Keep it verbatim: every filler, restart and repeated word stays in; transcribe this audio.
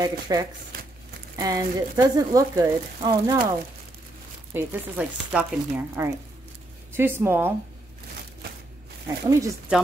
Bag of tricks. And it doesn't look good. Oh no. Wait, this is like stuck in here. All right. Too small. All right, let me just dump.